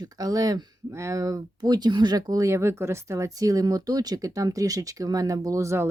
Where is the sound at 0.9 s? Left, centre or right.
Right.